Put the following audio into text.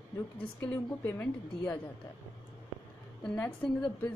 जो जिसके लिए उनको पेमेंट दिया जाता है। The next thing is a.